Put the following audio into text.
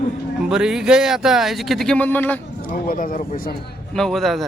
बरं, ही गाय आता ह्याची किती किंमत म्हणला? 90,000 रुपये सांग. 90,000.